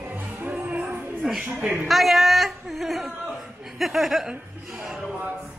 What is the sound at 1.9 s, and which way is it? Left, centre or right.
Speech, centre.